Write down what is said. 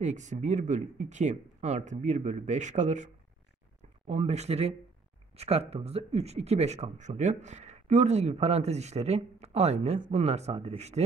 Eksi 1 bölü 2 artı 1 bölü 5 kalır. 15'leri çıkarttığımızda 3, 2, 5 kalmış oluyor. Gördüğünüz gibi parantez içleri aynı. Bunlar sadeleşti.